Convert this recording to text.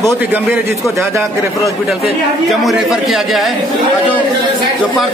बहुत ही गंभीर है, जिसको झाझा रेफर हॉस्पिटल से जम्मू रेफर किया गया है। और जो।